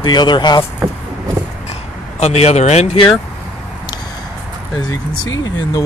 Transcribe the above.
The other half on the other end here, as you can see, in the